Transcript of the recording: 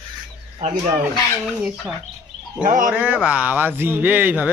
আগে দাও। ওরে বাবা, জিবে এইভাবে।